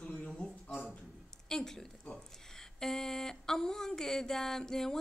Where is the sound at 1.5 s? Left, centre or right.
Centre.